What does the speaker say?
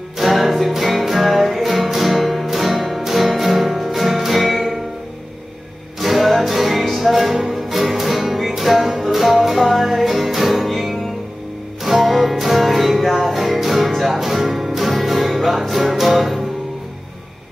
นานสักเพียงไหน จะมี เธอจะมีฉัน มีกันตลอดไป ยิ่ง พบเธอยิ่งได้รู้จัก ยิ่งรักเธอหมด